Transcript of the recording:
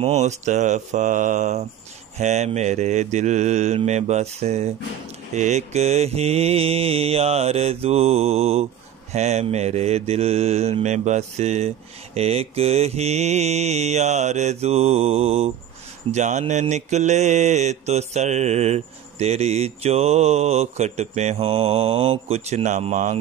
मुस्तफ़ा। है मेरे दिल में बस एक ही आरज़ू, है मेरे दिल में बस एक ही आरज़ू, जान निकले तो सर तेरी चौखट पे हो, कुछ ना मांग।